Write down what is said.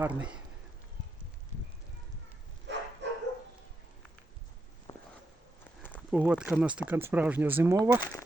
Гарний. Погодка у нас така справжня зимова.